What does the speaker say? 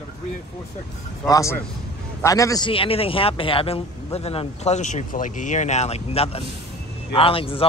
3846. Awesome. I never see anything happen here. I've been living on Pleasant Street for like a year now. Like nothing. Yeah. Arlington's